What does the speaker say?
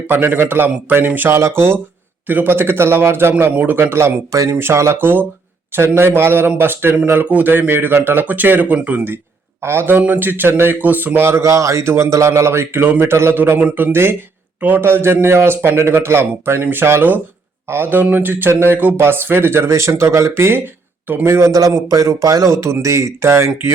12 గంటల 30 నిమిషాలకు, తిరుపతికి తెల్లవారుజామున 3 గంటల 30 నిమిషాలకు, చెన్నై మాధవరం బస్ టెర్మినల్కు ఉదయం 7 గంటలకు చేరుకుంటుంది. ఆదోని నుంచి చెన్నైకు సుమారుగా 540 కిలోమీటర్ల దూరం ఉంటుంది. Total journey hours 12 గంటల 30 నిమిషాలు. ఆదోని నుంచి చెన్నైకు బస్ ఫేర్ రిజర్వేషన్తో కలిపి 930 రూపాయలు అవుతుంది. Thank you.